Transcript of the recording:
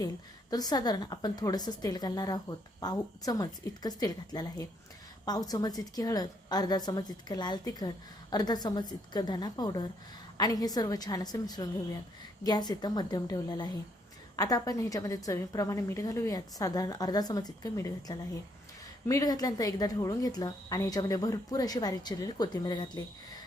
तेल, तर साधारण आपण थोडंसंच तेल घालणार आहोत. पाव चमच इतकंच तेल घातलेलं आहे. पाव चमच इतकी हळद, अर्धा चमच इतकं लाल तिखट, अर्धा चमच इतकं धना पावडर आणि हे सर्व छान असं मिसळून घेऊयात. गॅस इथं मध्यम ठेवलेला आहे. आता आपण ह्याच्यामध्ये चवीप्रमाणे मीठ घालूयात. साधारण अर्धा चमच इतकं मीठ घातलेलं आहे. मीठ घातल्यानंतर एकदा ढवळून घेतलं आणि ह्याच्यामध्ये भरपूर अशी बारीक चिरलेली कोथिंबीर घातली.